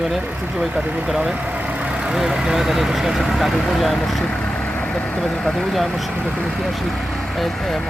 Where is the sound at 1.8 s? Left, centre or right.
Centre.